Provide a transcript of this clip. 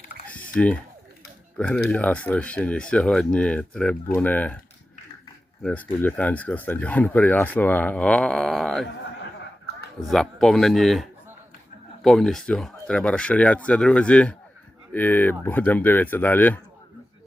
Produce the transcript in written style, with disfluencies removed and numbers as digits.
Всі Переяславщині сьогодні трибуни республіканського стадіону Переяслава. Ой! Заповнені повністю. Треба розширятися, друзі. І будемо дивитися далі.